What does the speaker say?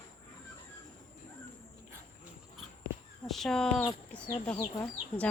সব কিছু দেখো।